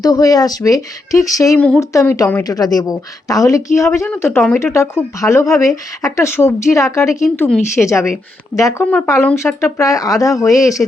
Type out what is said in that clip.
হয়ে আসবে, ঠিক সেই মুহূর্তে আমি টমেটোটা দেবো। তাহলে কি হবে জানো তো, টমেটোটা খুব ভালোভাবে একটা সবজির আকারে কিন্তু মিশে যাবে। দেখো আমার পালং শাকটা প্রায় আধা হয়ে এসেছে।